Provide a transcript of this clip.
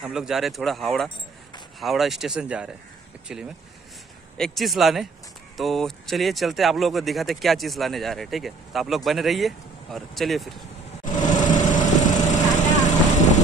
हम लोग जा रहे हैं थोड़ा हावड़ा स्टेशन जा रहे हैं एक्चुअली में एक चीज़ लाने। तो चलिए चलते, आप लोगों को दिखाते क्या चीज़ लाने जा रहे हैं, ठीक है। तो आप लोग बने रहिए और चलिए फिर।